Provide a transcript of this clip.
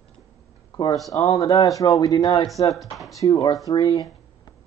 Of course, on the dice roll, we do not accept 2 or 3.